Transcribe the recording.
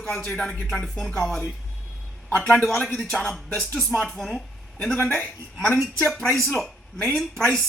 Call చేయడానికి ఇట్లాంటి phone కావాలి, అట్లాంటి వాళ్ళకి ఇది చాలా best smart phone. ఎందుకంటే మనం ఇచ్చే ప్రైస్లో మెయిన్ ప్రైస్.